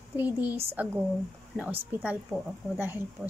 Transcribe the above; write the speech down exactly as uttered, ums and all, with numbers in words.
Three days ago, na ospital po ako dahil po.